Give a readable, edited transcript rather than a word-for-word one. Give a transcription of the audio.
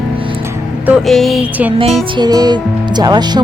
তো এই চেন্নাই ছেড়ে যাওয়ার সময়।